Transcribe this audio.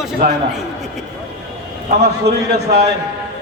যায় না। আমার শরীরটা চায়।